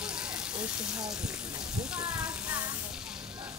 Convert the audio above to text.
置いてはるの。